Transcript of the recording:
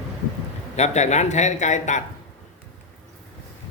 ครับจากนั้นใช้กรรไกรตัด